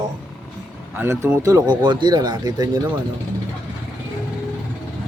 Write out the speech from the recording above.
Alam tumutulo, kukunti lang, nakita niyo naman, oh.